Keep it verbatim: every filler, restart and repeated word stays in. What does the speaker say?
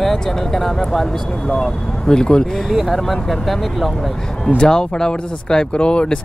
Channel का नाम है पाल विष्णु ब्लॉग। बिल्कुल। डेली हर मंथ करते हैं हम एक लॉन्ग राइड। जाओ फटाफट से सब्सक्राइब करो।